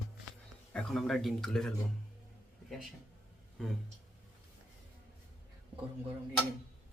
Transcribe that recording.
এখন আমরা ডিম তুলে ফেলবো। ঠিক আছে। গরম গরম ডিম।